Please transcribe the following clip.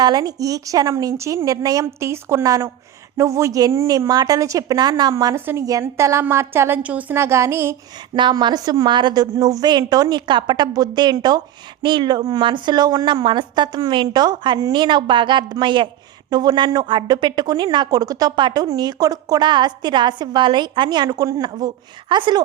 ఉండాలని ఈ క్షణం నుంచి నిర్ణయం తీసుకున్నాను. నువ్వు ఎన్ని మాటలు చెప్పినా, నా మనసును ఎంతలా మార్చాలని చూసినా కానీ నా మనసు మారదు. నువ్వేంటో, నీ కపట బుద్ధి ఏంటో, నీ మనసులో ఉన్న మనస్తత్వం ఏంటో అన్నీ నాకు బాగా అర్థమయ్యాయి. నువ్వు నన్ను అడ్డు పెట్టుకుని నా కొడుకుతో పాటు నీ కొడుకు కూడా ఆస్తి రాసివ్వాలి అని అనుకుంటున్నావు. అసలు.